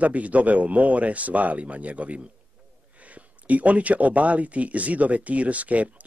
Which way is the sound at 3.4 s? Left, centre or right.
Right.